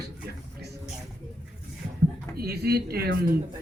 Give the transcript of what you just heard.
Yeah, please. Is it?